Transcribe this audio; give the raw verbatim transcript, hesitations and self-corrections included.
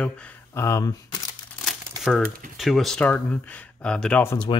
Um, for Tua starting, uh, the Dolphins win.